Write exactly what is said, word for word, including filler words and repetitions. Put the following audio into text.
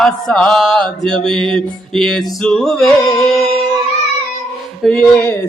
ಸಾಧ್ಯವೇ ಯೇಸುವೇ.